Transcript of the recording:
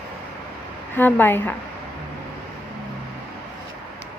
5 ใบค่ะ